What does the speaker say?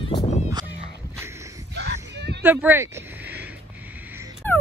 The brick.